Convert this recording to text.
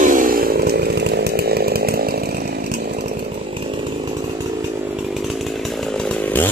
(no speech)